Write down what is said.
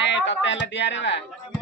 ତତେ ହେଲେ ଦିଆରେ ବା।